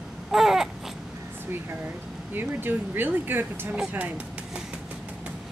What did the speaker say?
Sweetheart, you are doing really good with tummy time.